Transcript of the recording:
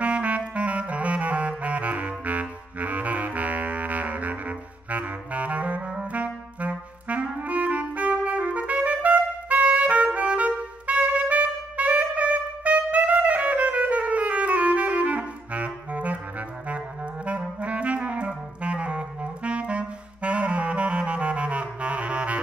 (no speech)